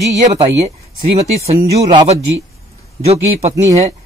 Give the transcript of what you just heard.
जी ये बताइए, श्रीमती संजू रावत जी जो कि पत्नी है।